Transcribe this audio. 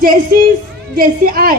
JCI.